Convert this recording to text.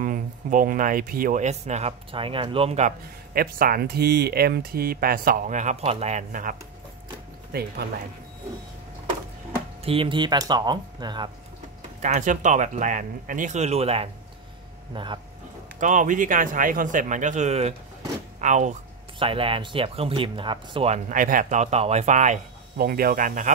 วงใน POS นะครับ ใช้งานร่วมกับ Epson TMT82 นะครับ พอร์ตแลนนะครับ นี่พอร์ตแลน TMT82 นะครับ การเชื่อมต่อแบบแลนอันนี้คือรูแลน นะครับ ก็วิธีการใช้คอนเซปต์มันก็คือ เอาสายแลนเสียบเครื่องพิมพ์นะครับ ส่วน iPad เราต่อ Wi-Fi วงเดียวกันนะครับ